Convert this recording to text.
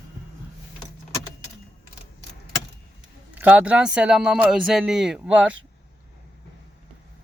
Kadran selamlama özelliği var.